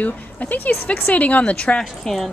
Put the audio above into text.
I think he's fixating on the trash can.